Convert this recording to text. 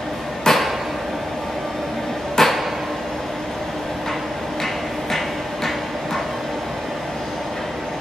(no speech)